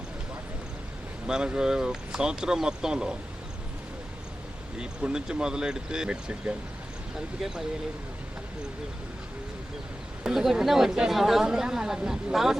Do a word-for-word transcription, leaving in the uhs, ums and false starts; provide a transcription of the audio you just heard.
మనకు సంవత్సరం మొత్తంలో ఇప్పటి నుంచి మొదలెడితే మిర్చికి కానీ. కొట్టినా.